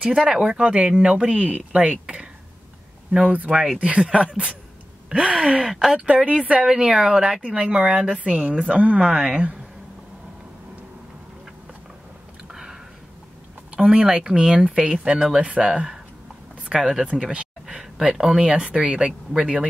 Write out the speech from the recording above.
Do that at work all day and nobody like knows why I do that. A 37-year-old acting like Miranda Sings. Oh my. Only like me and Faith and Alyssa. Skyla doesn't give a shit. But only us three, like we're the only